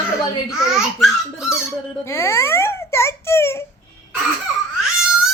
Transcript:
বল ready করে দিতে। হ্যাঁ, যাচ্ছি।